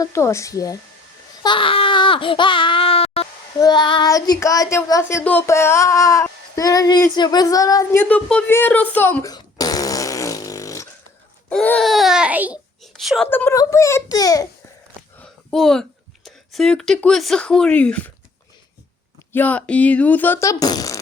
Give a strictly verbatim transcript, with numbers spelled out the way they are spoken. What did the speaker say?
Теж є. А, а, а, тікайте, в нас є дупи, а! Стережіться, ви заразні дуповірусом. Ай, що нам робити? О, це як ти колись захворів. Я йду за тобою.